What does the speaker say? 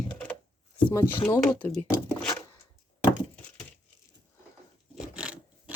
Смачного тобі.